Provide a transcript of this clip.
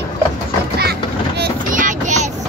Sia Jess.